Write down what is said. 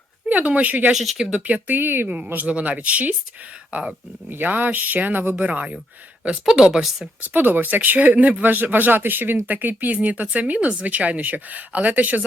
Я думаю, що ящичків до 5, можливо, навіть 6, я ще навибираю. Сподобався, сподобався. Якщо не вважати, що він такий пізній, то це мінус, звичайно, що. Але те, що